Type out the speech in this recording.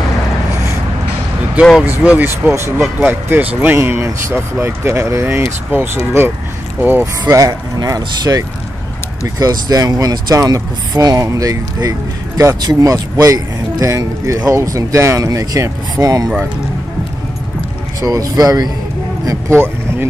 The dog is really supposed to look like this, lean and stuff like that. It ain't supposed to look all fat and out of shape, because then when it's time to perform, they got too much weight and then it holds them down and they can't perform right. So it's very important.